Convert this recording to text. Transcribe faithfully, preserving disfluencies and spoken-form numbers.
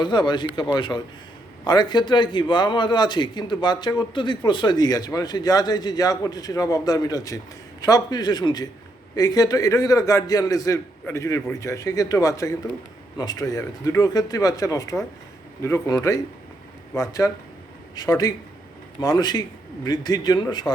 না, বাইরে শিক্ষা পাওয়া সহজ। আরেক ক্ষেত্রে হয় কি, বাবা মা তো আছে কিন্তু বাচ্চাকে অত্যধিক প্রশ্রয় দিয়ে গেছে, মানে সে যা চাইছে যা করছে সে সব আবদার মেটাচ্ছে, সব কিছু সে শুনছে। এই ক্ষেত্রে এটা কিন্তু একটা গার্জিয়ানলেসের অ্যাটিটিউডের পরিচয়, সেক্ষেত্রে বাচ্চা কিন্তু নষ্ট হয়ে যাবে। তো দুটো ক্ষেত্রেই বাচ্চা নষ্ট হয়, দুটো কোনোটাই বাচ্চার সঠিক মানসিক বৃদ্ধির জন্য সহায়ক।